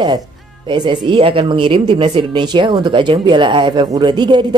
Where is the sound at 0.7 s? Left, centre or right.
Centre.